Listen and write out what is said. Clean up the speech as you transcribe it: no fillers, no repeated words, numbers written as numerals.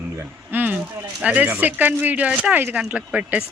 అదే second video అయితే 5 గంటలకు పెట్టేస్తాను.